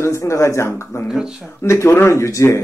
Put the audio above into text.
생각하지 않거든요. 그렇죠. 근데 결혼을 유지해요.